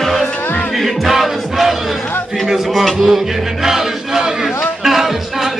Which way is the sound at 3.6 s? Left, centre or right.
Centre.